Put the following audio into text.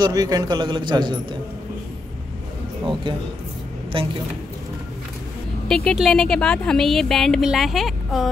और वीकेंड का अलग अलग चार्जेस होते हैं। Okay, thank you. Ticket लेने के बाद हमें ये बैंड मिला है।